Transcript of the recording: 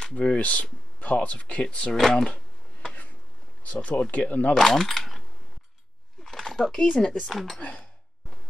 Various parts of kits around, so I thought I'd get another one. Got keys in it this time.